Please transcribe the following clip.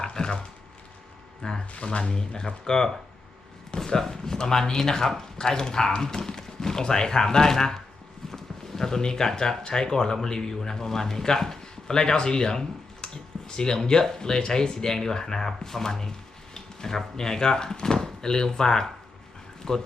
นะครับ นะประมาณนี้นะครับก็ ประมาณนี้นะครับใครสงสัยถามได้นะ ถ้าตัวนี้กะจะใช้ก่อนแล้วมารีวิวนะประมาณนี้ก็ตอนแรกจะเอาสีเหลือง สีเหลืองมันเยอะเลยใช้สีแดงดีกว่านะครับ ประมาณนี้ นะครับยังไงก็อย่าลืมฝาก กด